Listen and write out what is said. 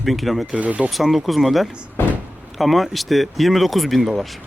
Bin kilometrede 99 model ama işte 29 bin dolar.